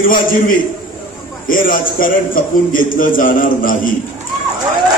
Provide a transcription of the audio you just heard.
जिरवाजिरवी हे राजकारण खपून घेतलं जाणार नाही.